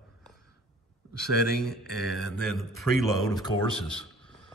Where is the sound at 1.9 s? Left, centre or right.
Centre.